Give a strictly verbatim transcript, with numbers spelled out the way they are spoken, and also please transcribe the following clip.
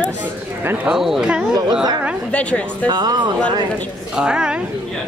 Oh, Okay. What was that? All right. Adventurous. There's a lot of Oh, nice. adventurous. All right.